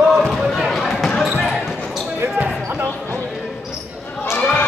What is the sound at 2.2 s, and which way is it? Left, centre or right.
Basketball bounce, right.